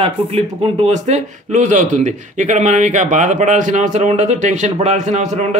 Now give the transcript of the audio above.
కుట్లు ఇప్పుకుంటూ వస్తే లూజ్ అవుతుంది. ఇక్కడ మనం ఇక బాధపడాల్సిన అవసరం ఉండదు, టెన్షన్ పడాల్సిన అవసరం ఉండదు.